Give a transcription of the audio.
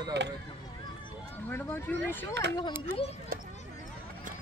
What about you, Nishu? Are you hungry?